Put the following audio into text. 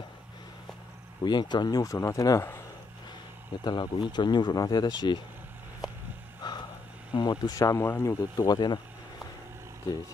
Cú yên cho nhu số nó thế nào người ta là cú yên cho nhu số nó thế đó gì mua tu sa mua nhu tu tua thế nào. Thì.